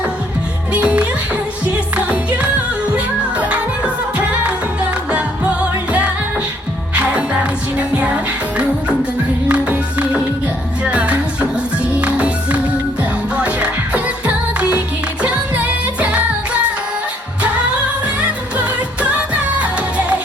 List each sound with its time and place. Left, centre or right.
0.7 s music: centre
2.9 s music: centre
6.9 s music: centre
9.5 s music: centre
15.2 s music: centre